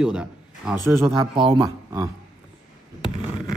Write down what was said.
有的啊，所以说它包嘛啊。